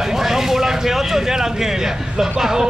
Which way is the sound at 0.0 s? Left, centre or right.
Centre.